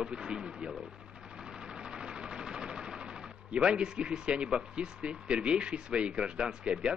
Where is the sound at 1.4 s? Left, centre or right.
Centre.